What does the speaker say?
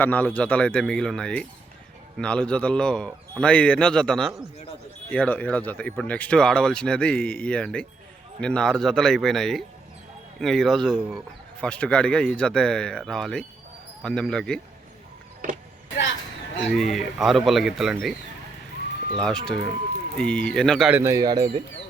నాలుగు జతలు అయితే మిగిలి ఉన్నాయి. నాలుగు జతల్లో అన్న, ఇది ఎన్నో జతనా? ఏడో జత. ఇప్పుడు నెక్స్ట్ ఆడవలసినది ఇవే అండి. నిన్న ఆరు జతలు అయిపోయినాయి. ఇంకా ఈరోజు ఫస్ట్ కాడిగా ఈ జతే రావాలి పందెంలోకి. ఇది ఆరు పళ్ళ గిత్తలండి. లాస్ట్ ఈ ఎన్నో కాడినా ఈ ఆడేది?